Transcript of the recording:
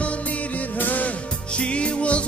Needed her. She was.